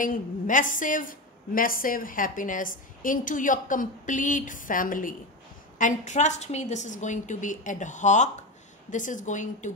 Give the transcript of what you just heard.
Massive, massive happiness into your complete family. And trust me, this is going to be ad hoc. This is going to